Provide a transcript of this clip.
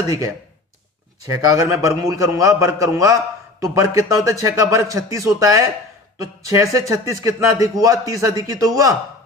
अधिक है। 6 का अगर मैं वर्गमूल करूंगा, वर्ग करूंगा तो वर्ग कितना होता है, 6 का वर्ग 36 होता है। तो 6 से 36 कितना अधिक हुआ, 30 अधिक ही तो हुआ।